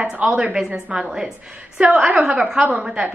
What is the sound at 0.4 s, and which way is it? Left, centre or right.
A woman's voice, centre.